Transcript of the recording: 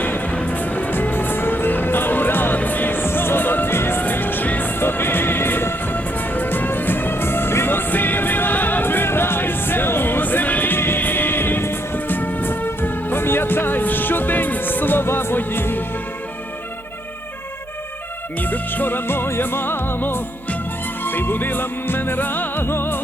А у ранки золотистих чистоти ти сили набирайся у землі. Пам'ятай щодень слова мої, ніби вчора, моя мамо, ти будила мене рано.